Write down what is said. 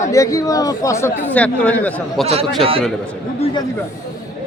দেখি 75-76 হলে বেচা। 75-76 হলে বেচা।